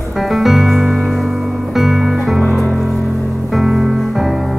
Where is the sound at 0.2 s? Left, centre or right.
Centre.